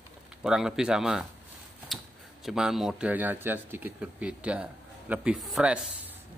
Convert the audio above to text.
Kurang lebih sama, cuman modelnya aja sedikit berbeda, lebih fresh.